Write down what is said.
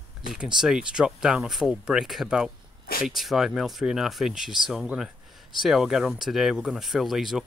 As you can see, it's dropped down a full brick, about 85 mil, 3.5 inches. So I'm going to see how I get on today. We're going to fill these up.